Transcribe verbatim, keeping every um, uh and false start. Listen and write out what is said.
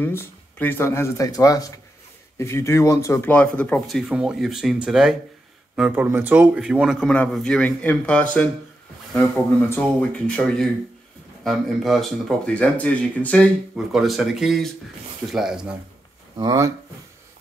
Please don't hesitate to ask. If you do want to apply for the property from what you've seen today, no problem at all. If you want to come and have a viewing in person, no problem at all. We can show you um, in person. The property is empty, as you can see. We've got a set of keys. Just let us know. All right.